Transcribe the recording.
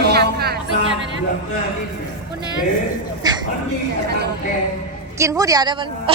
กินผู้เดียวได้มัน